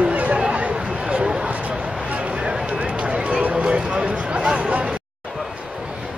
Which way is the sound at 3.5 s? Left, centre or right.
Right.